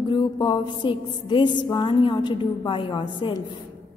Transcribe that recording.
Group of 6. This one you have to do by yourself.